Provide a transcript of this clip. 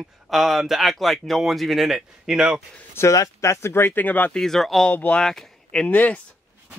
To act like no one's even in it, you know? So that's the great thing about these. They're all black. And this